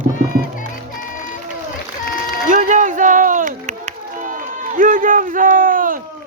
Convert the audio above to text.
윤영선! 윤영선!